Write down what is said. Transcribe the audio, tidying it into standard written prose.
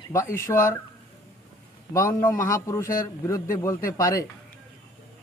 বা ঈশ্বর বা অন্য মহাপুরুষের বিরুদ্ধে বলতে পারে।